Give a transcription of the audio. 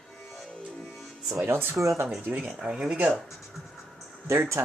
So I don't screw up, I'm gonna do it again. Alright, here we go. Third time.